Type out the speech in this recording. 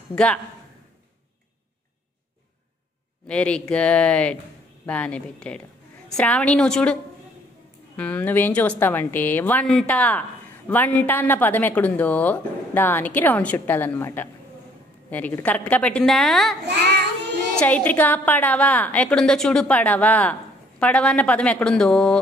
గ. Very good, బాగానే పెట్టాడు. శ్రావణి నువ్వు చూడు, నువ్వేం చూస్తావంటే వంట. వంట అన్న పదం ఎక్కడుందో దానికి రౌండ్ చుట్టాలన్నమాట. వెరీ గుడ్, కరెక్ట్గా పెట్టిందా? చైత్రిక పడవ ఎక్కడుందో చూడు. పడవ, పడవ అన్న పదం ఎక్కడుందో.